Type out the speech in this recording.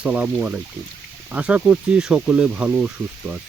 আসসালামু আলাইকুম। আশা করছি সকলে ভালো ও সুস্থ আছে।